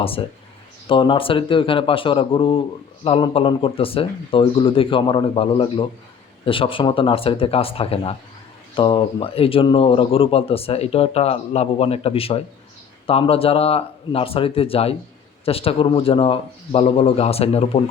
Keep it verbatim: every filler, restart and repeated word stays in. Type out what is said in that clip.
আছে। তো নার্সারিতে ওইখানে পাশে ওরা গরু লালন পালন করতেছে, তো ওইগুলো দেখেও আমার অনেক ভালো লাগলো যে সবসময় তো নার্সারিতে কাজ থাকে না, তো এই জন্য ওরা গরু পালতেছে, এটাও একটা লাভবান একটা বিষয়। তো আমরা যারা নার্সারিতে যাই চেষ্টা করবো যেন ভালো ভালো গাছ এনে রোপণ।